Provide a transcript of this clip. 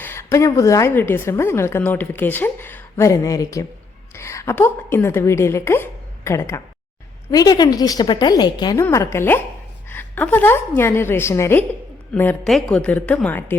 അപ്പോൾ ഞാൻ പുതുതായി വീഡിയോസ് വരുമ്പോൾ നിങ്ങൾക്ക് നോട്ടിഫിക്കേഷൻ വരുന്നതായിരിക്കും. അപ്പോൾ ഇന്നത്തെ വീഡിയോയിലേക്ക് കിടക്കാം. വീഡിയോ കണ്ടിട്ട് ഇഷ്ടപ്പെട്ടാൽ ലൈക്ക് ചെയ്യാനും മറക്കല്ലേ. അപ്പോൾ അതാ ഞാൻ റേഷനരി നേരത്തെ കുതിർത്ത് മാറ്റി.